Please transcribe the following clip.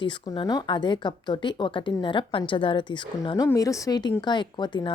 తీసుకున్నానో అదే కప్ తోటి 1.5 పంచదార తీసుకున్నాను. మీరు స్వీట్ ఇంకా ఎక్కువ తినాలి.